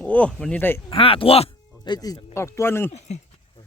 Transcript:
โอ้วันนี้ได้ห้าตัวเอ้ยออกตัวหนึ่ง